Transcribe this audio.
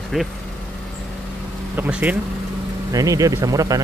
Facelift. Untuk mesin, nah ini dia bisa murah karena